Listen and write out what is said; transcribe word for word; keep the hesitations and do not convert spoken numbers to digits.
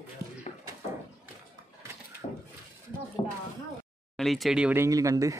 നിങ്ങൾ ഈ ചെടി എവിടെയെങ്കിലും കണ്ട്?